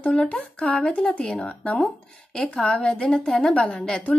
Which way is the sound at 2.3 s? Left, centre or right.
Centre.